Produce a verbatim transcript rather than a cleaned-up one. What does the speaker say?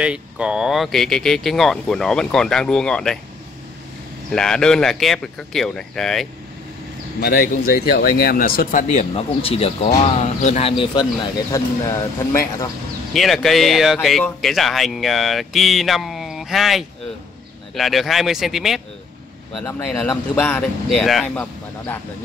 Đây có cái cái cái cái ngọn của nó vẫn còn đang đua ngọn đây. Lá đơn là kép các kiểu này, đấy. Mà đây cũng giới thiệu anh em là xuất phát điểm nó cũng chỉ được có hơn hai mươi phân là cái thân thân mẹ thôi. Nghĩa là cây cái cái giả hành ki năm hai ừ, là được hai mươi xăng ti mét. Ừ. Và năm nay là năm thứ ba đây, đẻ hai mầm và nó đạt được.